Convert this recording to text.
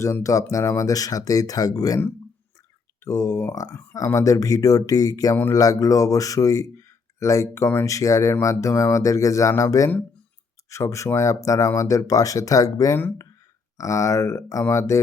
পর্যন্ত আপনারা আমাদের সাথেই থাকবেন। তো আমাদের ভিডিওটি কেমন লাগলো অবশ্যই লাইক, কমেন্ট, শেয়ারের মাধ্যমে আমাদেরকে জানাবেন। সব সময় আপনারা আমাদের পাশে থাকবেন। আর আমাদের।